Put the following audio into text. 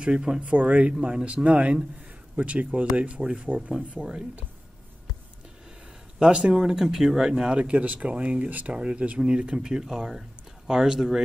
3.48 minus 9, which equals 844.48. Last thing we're going to compute right now to get us going and get started is we need to compute R. R is the rate.